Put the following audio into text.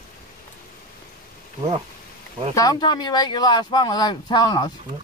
Well, Don't tell me you ate your last one without telling us.